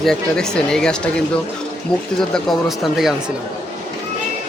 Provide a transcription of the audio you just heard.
যে একটা দেখছেন, এই গাছটা কিন্তু মুক্তিযোদ্ধা কবরস্থান থেকে আনছিলাম।